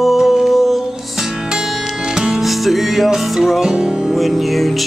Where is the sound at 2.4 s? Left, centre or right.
Centre.